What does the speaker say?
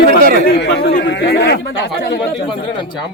20 ಮಂದಿ ಬಂದ್ರೆ ನಾನು.